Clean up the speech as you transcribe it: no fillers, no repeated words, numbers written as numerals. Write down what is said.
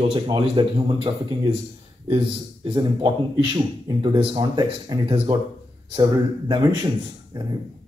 Also acknowledge that human trafficking is an important issue in today's context, and it has got several dimensions.